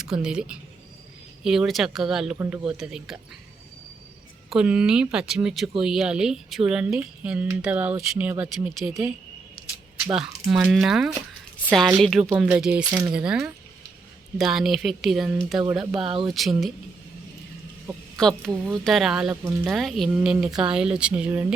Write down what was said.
ఇది కూడా చక్కగా అల్లుకుంటూ పోతుంది. ఇంకా కొన్ని పచ్చిమిర్చి కొయ్యాలి. చూడండి ఎంత బాగా వచ్చినాయో పచ్చిమిర్చి అయితే. మొన్న శాలెడ్ రూపంలో చేశాను కదా, దాని ఎఫెక్ట్ ఇదంతా కూడా బాగా వచ్చింది. ఒక్క పువ్వుత రాలకుండా ఎన్నెన్ని కాయలు వచ్చినాయి చూడండి.